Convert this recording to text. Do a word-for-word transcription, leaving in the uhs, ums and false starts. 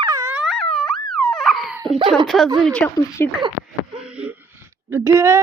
Çanta hazır çapmışık. Bugün.